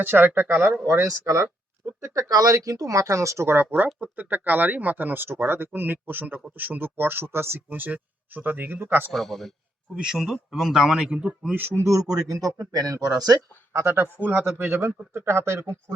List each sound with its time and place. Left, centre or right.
0.0 s speech: right
1.2 s speech: right
2.1 s speech: right
3.4 s speech: right
9.1 s a man's voice: centre
9.9 s speech: centre
11.5 s speech: right
11.8 s speech: right
13.8 s speech: right
14.7 s speech: right